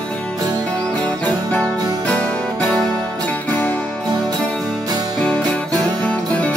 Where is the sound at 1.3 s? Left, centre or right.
Left.